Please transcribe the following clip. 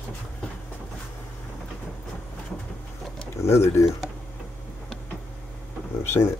I know they do. I've seen it.